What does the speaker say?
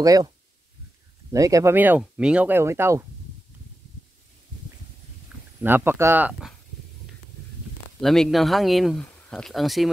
Kayo. Lami kayo paminaw. Mingaw kayo, may tao. Napaka lamig ng hangin at ang simoy.